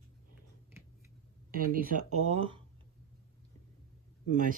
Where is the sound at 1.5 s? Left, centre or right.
Right.